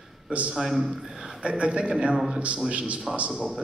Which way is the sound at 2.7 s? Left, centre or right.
Right.